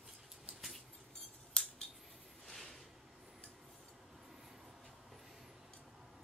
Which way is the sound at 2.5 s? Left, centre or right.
Centre.